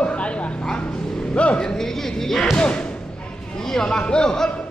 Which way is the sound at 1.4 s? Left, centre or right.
Left.